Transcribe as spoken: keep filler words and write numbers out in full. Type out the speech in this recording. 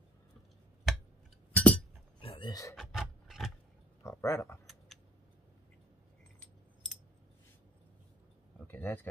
Now this pop right off. Okay, that's got.